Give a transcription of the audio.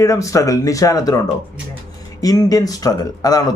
Freedom struggle Nishan ഉത്തരമുണ്ടോ? Indian struggle, അതാണ്.